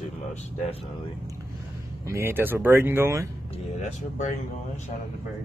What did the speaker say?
Most definitely. I mean, ain't that where Braden going? Yeah, that's where Braden going. Shout out to Braden.